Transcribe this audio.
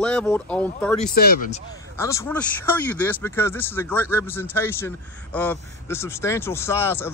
Leveled on 37s. I just want to show you this because this is a great representation of the substantial size of